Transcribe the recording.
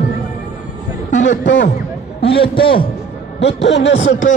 Il est temps de tourner son cœur.